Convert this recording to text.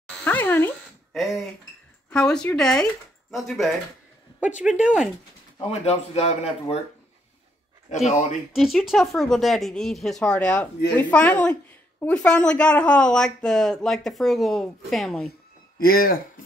Hi, honey. Hey. How was your day? Not too bad. What you been doing? I went dumpster diving after work. At the Aldi. Did you tell Frugal Daddy to eat his heart out? Yeah. We finally got a haul like the Frugal family. Yeah.